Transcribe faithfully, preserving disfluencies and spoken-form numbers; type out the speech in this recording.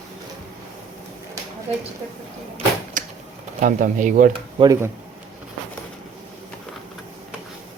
अगं, चिकट पट्टी. थांब थांब, हे वड वड इकडून.